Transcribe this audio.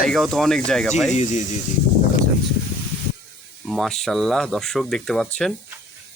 জায়গাও তো অনেক জায়গা ভাই। জি জি জি জি। আচ্ছা আচ্ছা, মাশাআল্লাহ, দর্শক দেখতে পাচ্ছেন।